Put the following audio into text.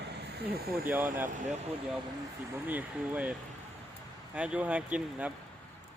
มีคู่เดียวนะครับเหลือคู่เดียวผมสิบ่มีคู่ไว้ หาอยู่หากินนะครับ